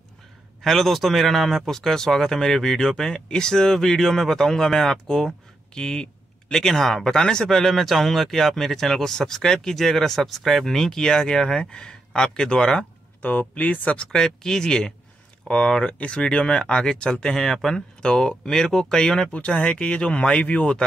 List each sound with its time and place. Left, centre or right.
0.6 s speech: centre
13.2 s speech: left
14.1 s speech: centre
19.3 s speech: left